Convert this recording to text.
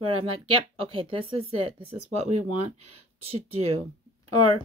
Where I'm like, yep, okay, this is it. This is what we want to do. Or